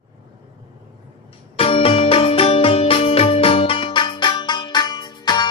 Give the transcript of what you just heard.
(no speech)